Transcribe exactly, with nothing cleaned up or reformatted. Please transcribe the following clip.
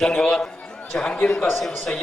धन्यवाद. जहांगीर कासिम सय्यद.